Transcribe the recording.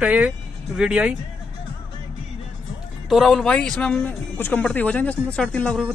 है ये VDI। तो राहुल भाई इसमें हम कुछ कम पड़ती हो जाएंगे, जैसे मतलब 3.5 लाख रुपए।